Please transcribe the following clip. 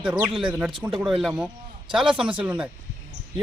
రోడ్లు లేదు, నడుచుకుంటూ కూడా వెళ్ళాము. చాలా సమస్యలు ఉన్నాయి.